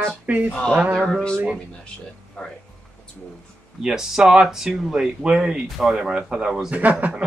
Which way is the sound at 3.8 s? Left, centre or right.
Centre.